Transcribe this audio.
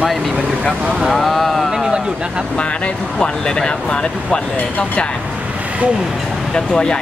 ไม่มีวันหยุดครับ ไม่มีวันหยุดนะครับ มาได้ทุกวันเลยนะครับ มาได้ทุกวันเลย นอกจาก กุ้งจะตัวใหญ่